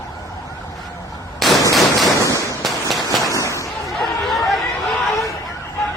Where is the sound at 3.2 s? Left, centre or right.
Left.